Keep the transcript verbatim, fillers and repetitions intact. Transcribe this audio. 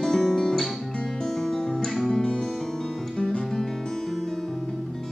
(no speech)